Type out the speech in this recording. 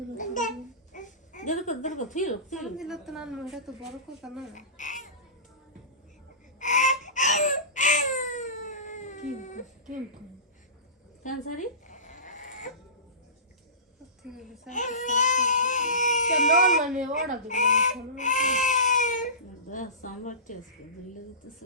দরকার দরকার থুইল থুইল। দিল তো না, এটা তো বড় কথা না। কেম করে? ক্যান্সারি। ঠিক আছে। কেন অনলাইনে অর্ডার দেবো? সাম্বার আজকে দিলে দিতেছে।